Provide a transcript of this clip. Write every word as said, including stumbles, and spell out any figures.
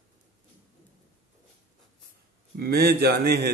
में जाने।